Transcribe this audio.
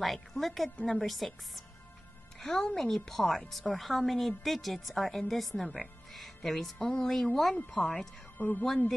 Like, look at number 6. How many parts or how many digits are in this number? There is only one part or one